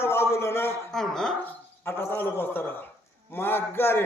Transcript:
వాగులోనా? అవునా? అట్లా తాలూకు వస్తారు మా అగ్గారి.